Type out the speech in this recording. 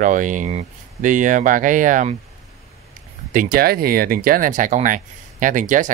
Rồi đi ba cái tiền chế thì tiền chế anh em xài con này nha, tiền chế xài.